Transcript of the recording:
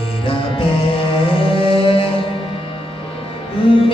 मेरा।